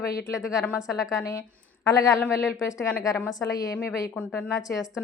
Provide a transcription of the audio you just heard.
వేయట్లేదు గరం మసాలా కానీ, అలాగే అల్లం వెల్లుల్లి పేస్ట్ కానీ గరం మసాలా ఏమీ వేయకుండా చేస్తున్నాను.